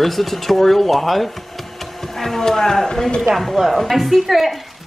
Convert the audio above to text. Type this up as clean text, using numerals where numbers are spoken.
Is the tutorial live? I will link it down below. My secret.